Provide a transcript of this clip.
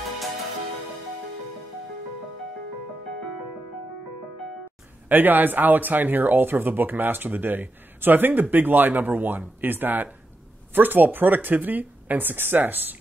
Hey guys, Alex Heyne here, author of the book Master the Day. So I think the big lie number one is that, first of all, productivity and success